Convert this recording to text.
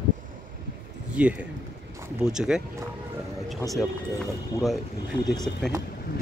ये है वो जगह जहाँ से आप पूरा व्यू देख सकते हैं।